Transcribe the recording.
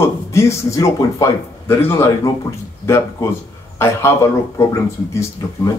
So this 0.5, the reason I did not put it there because I have a lot of problems with this document.